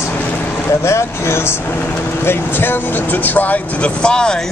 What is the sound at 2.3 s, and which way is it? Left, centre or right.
Speech, left.